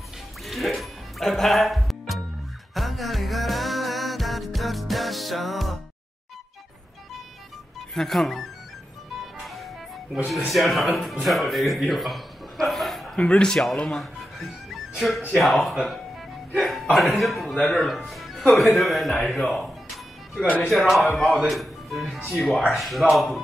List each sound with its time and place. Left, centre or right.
0.5 s music: centre
7.9 s speech: centre
10.5 s a man's voice: centre
13.3 s speech: centre
13.8 s music: centre
15.3 s speech: centre
20.4 s speech: left
20.7 s speech: centre